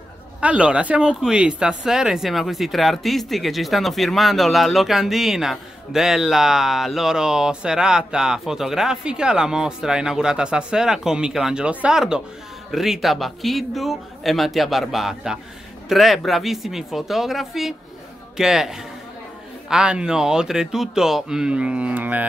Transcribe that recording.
Allora, siamo qui stasera insieme a questi tre artisti che ci stanno firmando la locandina della loro serata fotografica, la mostra inaugurata stasera con Michelangelo Sardo, Rita Bacchiddu e Mattia Barbata. Tre bravissimi fotografi che hanno oltretutto